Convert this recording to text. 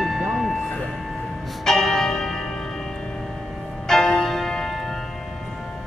Danse.